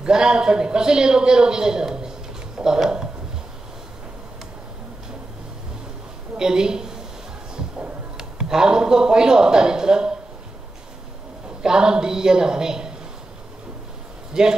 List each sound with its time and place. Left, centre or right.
0.0 s a man's voice: centre
6.3 s a woman's voice: centre
8.2 s a man's voice: centre
11.4 s a woman's voice: centre
14.3 s speech: centre